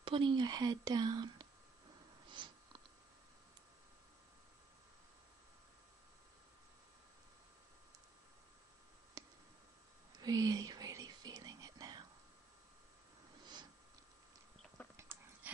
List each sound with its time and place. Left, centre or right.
0.0 s speech: right
2.2 s a sound: right
10.1 s whispering: right